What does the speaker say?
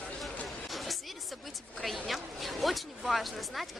В сфере событий в Украине очень важно знать,